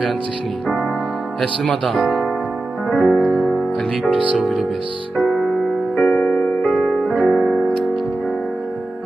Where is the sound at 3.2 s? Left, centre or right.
Right.